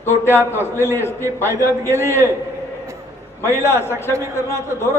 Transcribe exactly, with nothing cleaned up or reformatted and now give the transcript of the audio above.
तोट्यात असलेली S T फायद्यात गेली आहे. महिला सक्षमीकरणाचं धोरण.